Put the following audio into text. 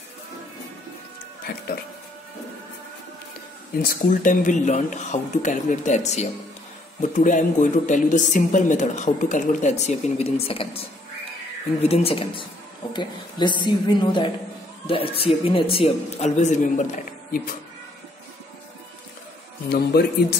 Factor. In school time we learned how to calculate the HCF, but today I am going to tell you the simple method how to calculate the HCF in within seconds. In within seconds. Okay, let's see. We know that the HCF, in HCF, always remember that if number is